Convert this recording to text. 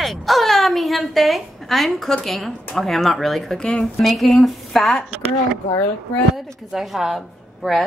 Hola, mi gente. I'm cooking. Okay, I'm not really cooking. I'm making fat girl garlic bread because I have bread.